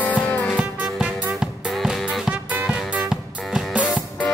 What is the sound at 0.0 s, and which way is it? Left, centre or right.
Music, centre.